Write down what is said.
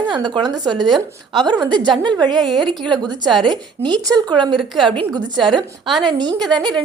அந்த குழந்தை சொல்லுது, அவர் வந்து ஜன்னல் வழியாக ஏறி கீழே குதிச்சாரு, நீச்சல் குளம் இருக்குது அப்படின்னு குதிச்சாரு. ஆனால் நீங்கள் தானே.